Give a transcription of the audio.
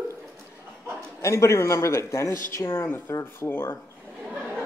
Anybody remember the dentist chair on the third floor?